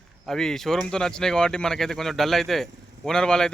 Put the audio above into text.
అవి షోరూమ్తో నచ్చినాయి కాబట్టి మనకైతే కొంచెం డల్ అయితే ఓనర్ వాళ్ళైతే.